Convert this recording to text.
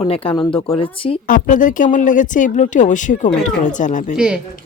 অনেক আনন্দ করেছি। আপনাদের কেমন লেগেছে এই ব্লগটি অবশ্যই কমেন্ট করে জানাবেন।